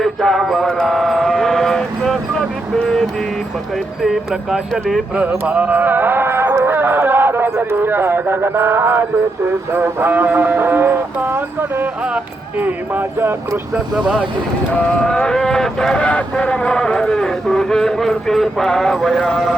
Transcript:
वरा. सहस्रदीपे दीप कैसे प्रकाशले प्रभा. गगना आले ते शोभा. काकड आहे माझ्या कृष्ण सभागिया. चराचर मोहले तुझे मूर्ती पावया.